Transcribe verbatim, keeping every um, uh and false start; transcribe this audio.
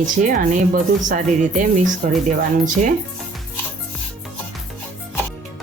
છે અને બધું જ સારી રીતે મિક્સ કરી દેવાનું છે.